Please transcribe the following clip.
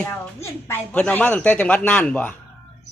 ยวเลื่อนไป เพิ่นเอามาตั้งแต่จังหวัดน่านบ่